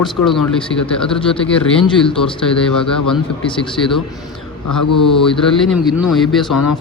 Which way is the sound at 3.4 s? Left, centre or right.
Centre.